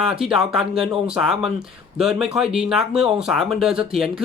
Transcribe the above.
ที่ดาวการเงินองศามันเดินไม่ค่อยดีนัก เมื่อองศามันเดินเสถียรขึ้น